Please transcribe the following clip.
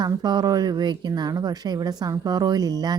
Sunflower oil ഉപയോഗിക്കുന്നതാണ്. പക്ഷേ ഇവിടെ സൺഫ്ലവർ ഓയിൽ ഇല്ല.